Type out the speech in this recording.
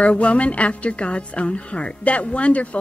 A woman after God's own heart. That wonderful